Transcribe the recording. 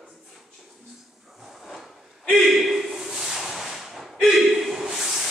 Позиция.